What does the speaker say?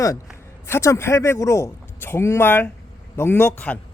4,800으로 정말 넉넉한.